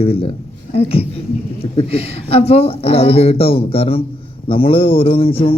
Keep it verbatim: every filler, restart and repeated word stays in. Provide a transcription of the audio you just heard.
ചെയ്തില്ല. ഓക്കെ, അപ്പോൾ അല്ല, അത് ഹേർട്ടാവുന്നു. കാരണം നമ്മൾ ഓരോ നിമിഷവും.